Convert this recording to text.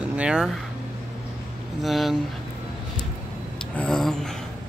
In there, and then